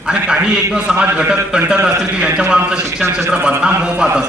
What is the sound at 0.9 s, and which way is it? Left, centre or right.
A man's voice, centre.